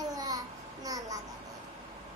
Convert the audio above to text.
না লাগালে।